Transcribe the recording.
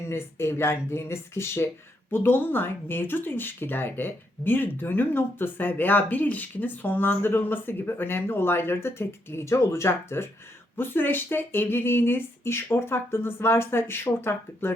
Evlendiğiniz kişi, bu dolunay mevcut ilişkilerde bir dönüm noktası veya bir ilişkinin sonlandırılması gibi önemli olayları da tetikleyici olacaktır. Bu süreçte evliliğiniz, iş ortaklığınız varsa iş ortaklıkları